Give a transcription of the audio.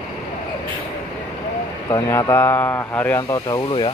Ternyata Haryanto dahulu ya.